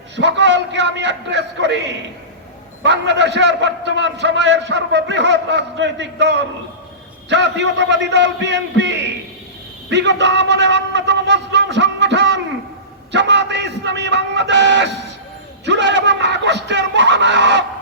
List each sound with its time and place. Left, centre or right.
0.2 s a man's voice: right
13.1 s music: right
15.6 s screaming: right